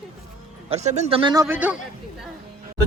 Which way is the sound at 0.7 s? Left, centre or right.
Right.